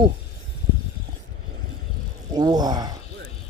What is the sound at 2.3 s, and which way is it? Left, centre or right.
Speech, centre.